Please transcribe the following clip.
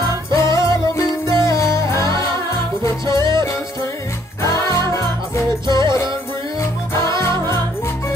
Follow me down to the Jordan stream. I said Jordan River.